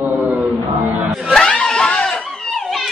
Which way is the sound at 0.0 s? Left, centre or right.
Right.